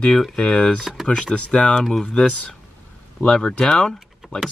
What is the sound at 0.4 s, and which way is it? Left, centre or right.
Speech, centre.